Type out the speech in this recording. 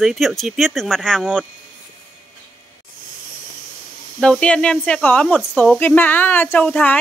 Giới thiệu chi tiết từng mặt hàng một. Đầu tiên em sẽ có một số cái mã châu Thái.